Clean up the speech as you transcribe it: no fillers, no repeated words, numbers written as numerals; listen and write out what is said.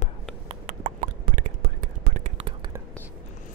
Pretty good, pretty good, pretty good coconuts.